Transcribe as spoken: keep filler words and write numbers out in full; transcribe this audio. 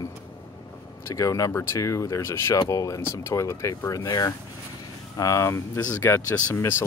To go number two, there's a shovel and some toilet paper in there. Um, this has got just some miscellaneous.